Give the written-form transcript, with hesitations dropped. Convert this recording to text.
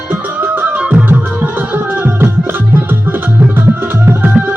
(no speech)